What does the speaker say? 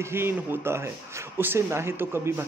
होता है, उसे ना ही तो कभी।